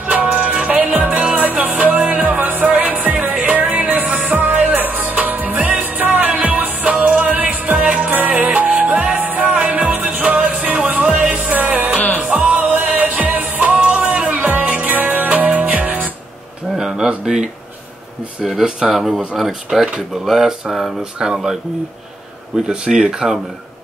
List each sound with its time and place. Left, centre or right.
0.0 s music: right
0.3 s music: centre
0.6 s music: right
11.2 s music: centre
11.5 s music: right
14.3 s music: right
16.7 s a sound: centre
18.4 s speech: centre
22.7 s speech: centre